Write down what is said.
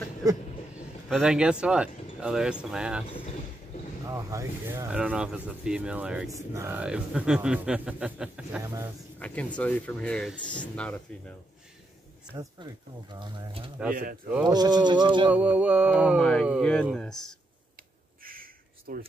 But then guess what? Oh, there's some ass. Oh, hike, yeah. I don't know if it's a female or a guy. Oh, damn ass. I can tell you from here, it's not a female. That's pretty cool down there, huh? That's yeah, whoa, whoa, whoa, whoa, whoa. Oh my goodness. Story.